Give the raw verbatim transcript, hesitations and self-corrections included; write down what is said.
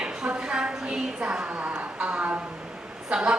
ค่อนข้างที่จะ อืม สำหรับ